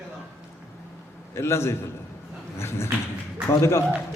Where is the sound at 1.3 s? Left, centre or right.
Left.